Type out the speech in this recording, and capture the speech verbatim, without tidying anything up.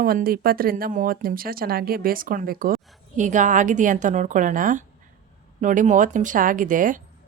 ಒಂದು ಇಪ್ಪತ್ತರಿಂದ ಮೂವತ್ತು ನಿಮಿಷ ಚೆನ್ನಾಗಿ ಬೇಯಿಸ್ಕೊಳ್ಬೇಕು. ಈಗ ಆಗಿದೆಯಾ ಅಂತ ನೋಡ್ಕೊಳ್ಳೋಣ. ನೋಡಿ, ಮೂವತ್ತು ನಿಮಿಷ ಆಗಿದೆ.